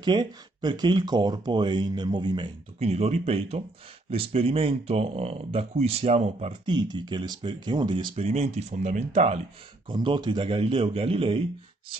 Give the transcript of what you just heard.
Perché? Perché il corpo è in movimento. Quindi lo ripeto, l'esperimento da cui siamo partiti, che è uno degli esperimenti fondamentali condotti da Galileo Galilei, si